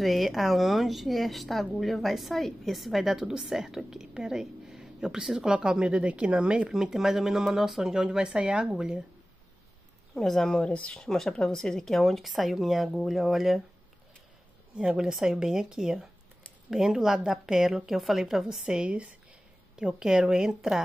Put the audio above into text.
Ver aonde esta agulha vai sair. Ver se vai dar tudo certo aqui. Pera aí. Eu preciso colocar o meu dedo aqui na meia pra mim ter mais ou menos uma noção de onde vai sair a agulha. Meus amores, deixa eu mostrar pra vocês aqui aonde que saiu minha agulha, olha. Minha agulha saiu bem aqui, ó. Bem do lado da pérola que eu falei pra vocês que eu quero entrar.